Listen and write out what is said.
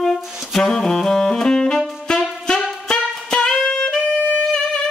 (no speech)